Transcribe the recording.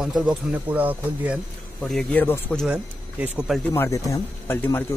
Console box हमने पूरा खोल दिया है और ये गियर बॉक्स को जो है ये इसको पलटी मार देते हैं हम। पलटी मार के।